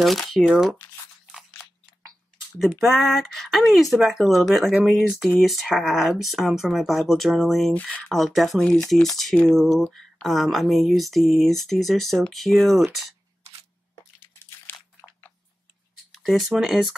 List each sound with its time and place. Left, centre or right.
0.0 s speech: centre
0.4 s speech: centre
2.8 s speech: centre
8.5 s speech: centre
14.7 s biting: left
16.1 s speech: centre